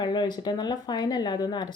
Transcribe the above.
വെള്ളം ഒഴിച്ചിട്ട് നല്ല ഫൈനല്ലാതെ ഒന്ന് അരച്ച്.